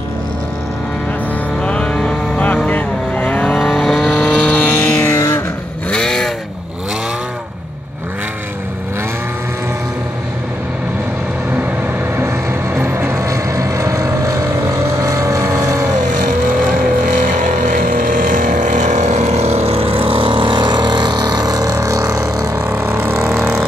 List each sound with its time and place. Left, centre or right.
1.6 s vehicle: centre
3.5 s vehicle: centre
4.8 s music: left
5.9 s vehicle: centre
12.3 s vehicle: right
20.5 s vehicle: right
22.6 s a sound: right